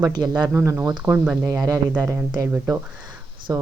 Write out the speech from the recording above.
But ಎಲ್ಲರನ್ನೂ ನಾನು ಓದ್ಕೊಂಡು ಬಂದೆ, ಯಾರ್ಯಾರಿದ್ದಾರೆ ಅಂತ ಹೇಳ್ಬಿಟ್ಟು. ಸೊ.